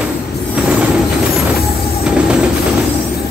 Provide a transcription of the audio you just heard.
(no speech)